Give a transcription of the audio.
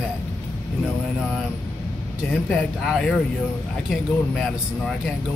You know, and to impact our area, I can't go to Madison or I can't go